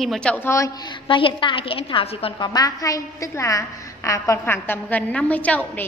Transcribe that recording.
Một chậu thôi. Và hiện tại thì em Thảo chỉ còn có 3 khay, tức là còn khoảng tầm gần 50 chậu để.